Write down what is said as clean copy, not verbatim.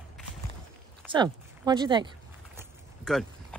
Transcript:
So, what'd you think? Good.